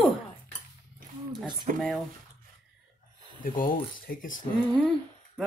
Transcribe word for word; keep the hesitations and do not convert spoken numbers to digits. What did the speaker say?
That's the mail. The goal is take it slow. Mm-hmm.